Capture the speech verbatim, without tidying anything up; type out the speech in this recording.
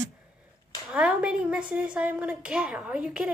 How many messages I am gonna get? Are you kidding?